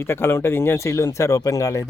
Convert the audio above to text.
జీవితకాలం ఉంటుంది. Engine seal ఉంది సార్, ఓపెన్ కాలేదు.